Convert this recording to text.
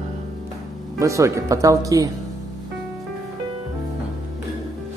Высокие потолки.